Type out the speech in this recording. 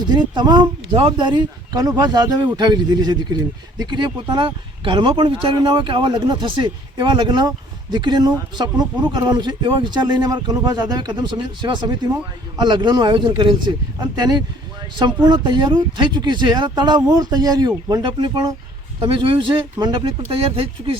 સુધીની તમામ જવાબદારી કનુભા જાદવે ઉઠાવી લીધેલી છે. દીકરીએ પોતાના ઘરમાં પણ વિચાર્યું ના હોય કે આવા લગ્ન થશે, એવા લગ્ન દીકરીનું સપનું પૂરું કરવાનું છે, એવા વિચાર લઈને અમારા કનુભા જાદવે કદમ સેવા સમિતિમાં આ લગ્નનું આયોજન કરેલ છે અને તેની સંપૂર્ણ તૈયારીઓ થઈ ચૂકી છે. અને તડામોર તૈયારીઓ મંડપની પણ તમે જોયું છે, મંડપની પણ તૈયાર થઈ ચૂકી.